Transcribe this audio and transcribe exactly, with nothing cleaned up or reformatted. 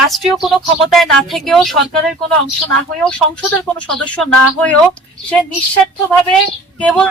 রাষ্ট্রীয় কোনো ক্ষমতায় না থেকেও, সরকারের কোনো অংশ না হয়েও, সংসদের কোনো সদস্য না হয়েও সে নিঃস্বার্থভাবে কেবল।